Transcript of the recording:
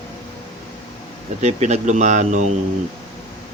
Ito yung pinaglumaan nung.